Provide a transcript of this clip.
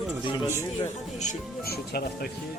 Değil de şu taraftaki.